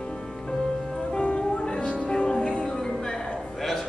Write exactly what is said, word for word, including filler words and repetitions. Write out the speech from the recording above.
The Lord is still healing that. That's